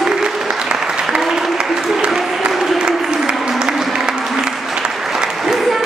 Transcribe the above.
Ich bin jetzt zusammen. Christian.